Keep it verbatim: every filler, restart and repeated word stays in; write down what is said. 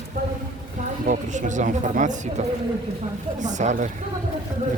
Bo oprócz Muzeum Farmacji to sale.